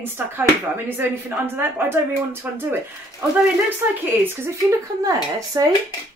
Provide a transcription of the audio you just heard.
Stuck over. I mean, is there anything under that? But I don't really want to undo it. Although it looks like it is, because if you look on there, see?